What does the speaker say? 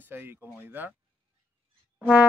Y comodidad.